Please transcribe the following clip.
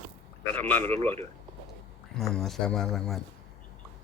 แล้วทำบ้านไปลวกๆด้วย มามาสร้างบ้านสร้างบ้าน